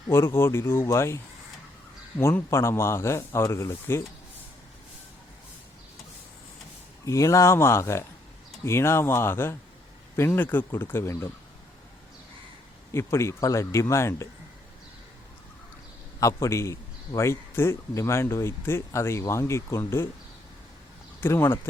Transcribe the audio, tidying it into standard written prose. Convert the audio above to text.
1 கோடி ரூபாய் முன்பணமாக அவர்களுக்கு இனாமாக பெண்ணுக்கு கொடுக்க வேண்டும். இப்படி பல டிமாண்டு அப்படி வைத்து, டிமாண்டு வைத்து அதை வாங்கி கொண்டு திருமணத்தை.